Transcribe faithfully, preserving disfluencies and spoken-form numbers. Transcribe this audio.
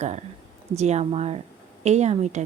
যে আমার এই আমিটা।